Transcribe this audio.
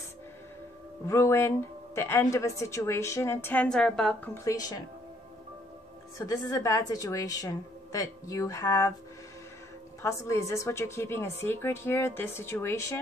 Ruin, the end of a situation, and tens are about completion. So this is a bad situation that you have. Possibly, is this what you're keeping a secret here, this situation?